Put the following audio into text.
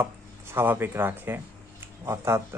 স্বাভাবিক রাখে, অর্থাৎ।